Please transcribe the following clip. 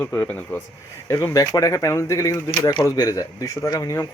করে প্যানেল করা আছে। এরকম ব্যাক পার্টে একটা প্যানেল দিতে গেলে কিন্তু 200 টাকা খরচ বেড়ে যায়, 200 টাকা মিনিমাম।